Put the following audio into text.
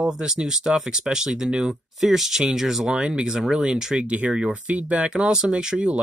All of this new stuff, especially the new Fierce Changers line, because I'm really intrigued to hear your feedback. And also make sure you